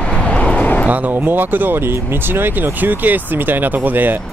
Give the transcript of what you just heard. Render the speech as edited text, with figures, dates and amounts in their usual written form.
思惑通り道の駅の休憩室みたいなとこで。